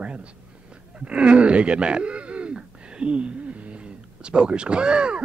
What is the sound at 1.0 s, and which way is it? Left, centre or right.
Speech, right.